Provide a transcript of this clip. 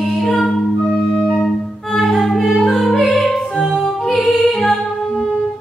Up. I have never been so keyed up.